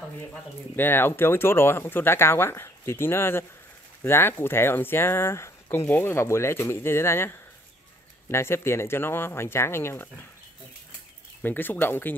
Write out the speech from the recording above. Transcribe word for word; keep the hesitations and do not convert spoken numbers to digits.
Đây là ông kia ông chốt rồi, ông chốt giá cao quá. Thì tí nữa giá cụ thể mình sẽ công bố vào buổi lễ chuẩn bị diễn ra nhé. Đang xếp tiền để cho nó hoành tráng anh em ạ. Mình cứ xúc động khi.